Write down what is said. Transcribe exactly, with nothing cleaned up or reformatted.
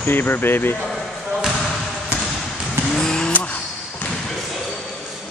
Bieber, baby. Mwah.